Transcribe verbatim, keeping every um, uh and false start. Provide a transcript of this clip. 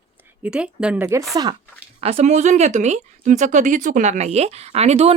इथे दंडगेर सहा. असं मोजून घ्या तुम्ही, तुमचं कधीही चुकणार नाहीये. आणि दोन.